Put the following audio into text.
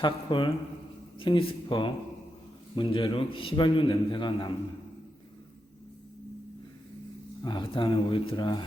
Charcoal canister 문제로 휘발유 냄새가 남. 아, 그 다음에 뭐였더라.